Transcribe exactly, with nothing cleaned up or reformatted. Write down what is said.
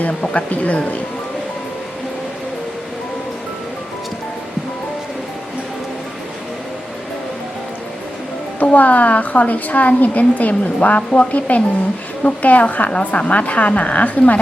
มปกติเลย ตัวคอลเลกชัน Hidden Gem หรือว่าพวกที่เป็นลูกแก้วค่ะ เราสามารถทาหนาขึ้นมา